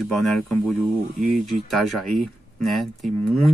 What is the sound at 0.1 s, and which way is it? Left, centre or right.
Speech, centre.